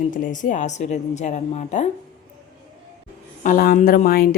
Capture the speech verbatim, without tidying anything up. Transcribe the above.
వేసి ఆశీర్వదించారనమాట. అలా అందరూ మా ఇంటి.